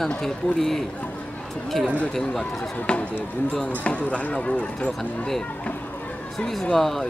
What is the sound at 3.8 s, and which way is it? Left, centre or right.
Speech, left.